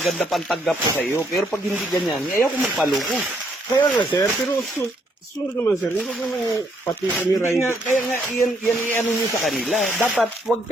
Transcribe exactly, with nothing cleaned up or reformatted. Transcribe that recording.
Maganda pang tanggap ko sa iyo. Pero pag hindi ganyan, ayaw ko magpaloko. Kaya nga sir, pero su- sunod naman sir, hindi naman pati kami rider. Hindi nga, kaya nga, iyan, yan iano nyo sa kanila. Dapat wag.